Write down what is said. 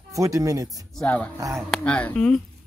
40 minutes. Sawa. Haya. Haya.